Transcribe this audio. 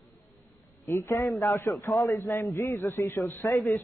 He came, thou shalt call his name Jesus, he shall save his